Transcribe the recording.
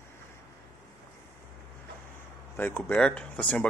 Tá aí coberto, tá sem o